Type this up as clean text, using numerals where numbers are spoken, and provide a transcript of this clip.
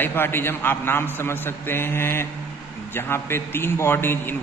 बाइपार्टिज्म आप नाम समझ सकते हैं, जहां पे तीन बॉडीज।